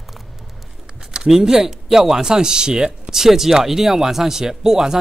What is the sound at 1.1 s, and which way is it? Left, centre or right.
Speech, centre.